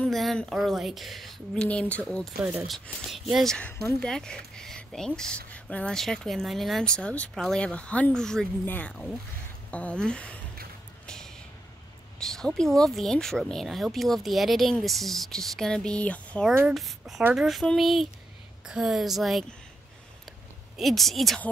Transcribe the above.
Of them are like renamed to old photos. You guys want me back? Thanks. When I last checked, we have 99 subs. Probably have 100 now. Just hope you love the intro, man. I hope you love the editing. This is just gonna be harder for me, cause like it's hard.